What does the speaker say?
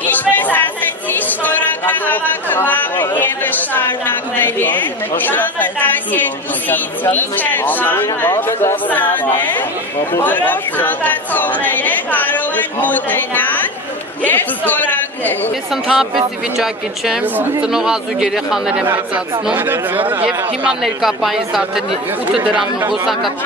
Ինչպես ասեցի, ստորագրահավաքը վաղը ևս շարունակվելու է ժամը 12-ից մինչև ժամը 20-ը։ Բոլոր ցանկացողները կարող են մոտենալ և ստորագրել։ Ես ընդհանրապես ի վիճակի չեմ, ծնողազուրկ երեխաներ եմ մեծացնում և հիմա ներկա պահին արդեն 8 դրամ հոսանքը։